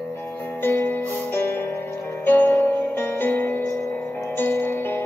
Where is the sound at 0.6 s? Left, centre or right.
Left.